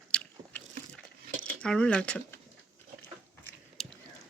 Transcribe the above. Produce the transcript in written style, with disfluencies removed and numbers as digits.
দারুণ লাগছে।